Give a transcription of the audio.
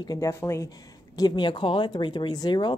You can definitely give me a call at 330.